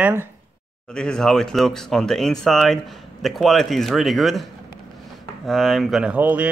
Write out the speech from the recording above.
So this is how it looks on the inside. The quality is really good. I'm gonna hold it.